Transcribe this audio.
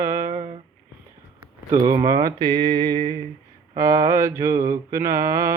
তোমাতে আজ হোক না।